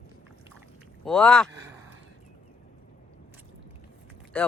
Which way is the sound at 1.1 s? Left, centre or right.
Centre.